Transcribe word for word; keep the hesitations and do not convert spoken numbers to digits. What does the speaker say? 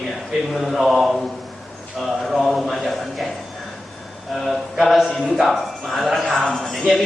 เนี่ยเป็นเมืองรอง เอ่อรองลงมาจากขอนแก่นนะ เอ่อกาฬสินธุ์กับมหาสารคามอย่างเงี้ย.